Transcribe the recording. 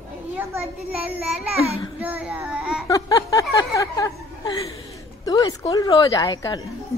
तू स्कूल रोज आए कर।